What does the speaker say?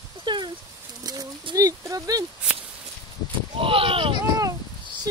Dritrobin. Åh!